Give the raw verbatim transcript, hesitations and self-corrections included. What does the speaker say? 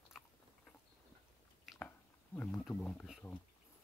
É muito bom, pessoal.